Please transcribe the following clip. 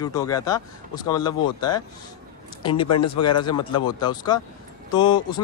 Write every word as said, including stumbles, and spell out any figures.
हो गया था, उसका मतलब वो होता है इंडिपेंडेंस वगैरह से मतलब होता है उसका। तो उसने।